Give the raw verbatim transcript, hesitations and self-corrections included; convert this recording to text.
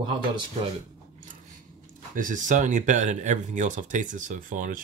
How do I describe it? This is certainly better than everything else I've tasted so far on the